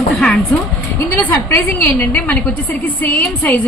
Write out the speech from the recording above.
Hands. ఇందులో surprising ఏంటంటే మనకి వచ్చేసరికి సేమ్ సైజు.